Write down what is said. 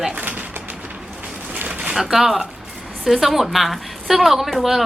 แหละ แล้วก็ซื้อสมุดมา ซึ่งเราก็ไม่รู้ว่าเรา